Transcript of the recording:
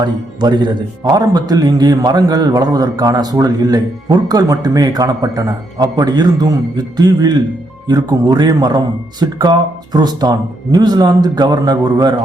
வருகிறது. ஆரம்பத்தில் இங்கே மரங்கள் வளர்வதற்கான சூழல் இல்லை, புற்கள் மட்டுமே காணப்பட்டன. அப்படி இருந்தும் இத்தீவில் இருக்கும் ஒரே மரம் சிட்கா ஸ்ப்ரூஸ் தான். New Zealand governor ஒருவர்